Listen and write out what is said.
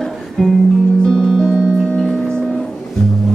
(no speech)